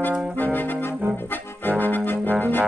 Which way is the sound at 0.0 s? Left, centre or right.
Left.